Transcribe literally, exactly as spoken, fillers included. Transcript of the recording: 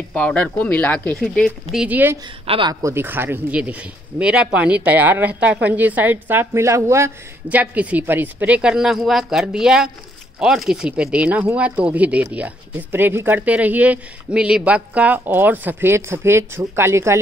Powder को मिला के ही दे दीजिए। अब आपको दिखा रही हूँ, ये देखिए मेरा पानी तैयार रहता है फंजीसाइड साथ मिला हुआ। जब किसी पर स्प्रे करना हुआ कर दिया, और किसी पे देना हुआ तो भी दे दिया। स्प्रे भी करते रहिए मिली बग का और सफ़ेद सफ़ेद काले काले।